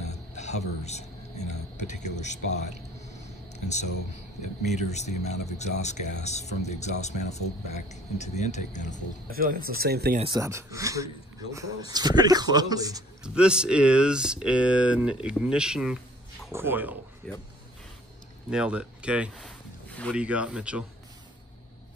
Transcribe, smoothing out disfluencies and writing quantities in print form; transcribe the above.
Hovers in a particular spot, and so it meters the amount of exhaust gas from the exhaust manifold back into the intake manifold. I feel like it's the same thing I said. It's pretty close. It's pretty close. This is an ignition coil. Yep. Nailed it. Okay. What do you got, Mitchell?